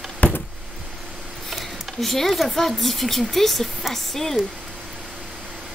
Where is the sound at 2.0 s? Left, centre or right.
Centre.